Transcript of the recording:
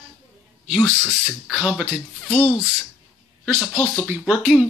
Useless, incompetent fools! You're supposed to be working